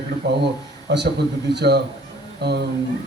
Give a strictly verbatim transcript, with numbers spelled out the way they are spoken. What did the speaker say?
पाहावं अशा पद्धतीच्या अं,